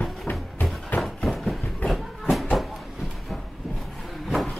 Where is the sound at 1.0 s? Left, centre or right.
Centre.